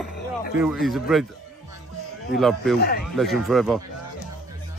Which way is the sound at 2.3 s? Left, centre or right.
Centre.